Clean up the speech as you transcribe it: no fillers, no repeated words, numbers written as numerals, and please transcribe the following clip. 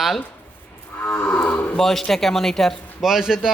লাল। বয়সটা কেমন এটার? বয়স এটা।